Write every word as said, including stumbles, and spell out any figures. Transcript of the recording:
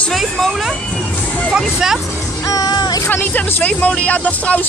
Zweefmolen. Fucking vet. Uh, ik ga niet aan de zweefmolen. Ja, dat is trouwens.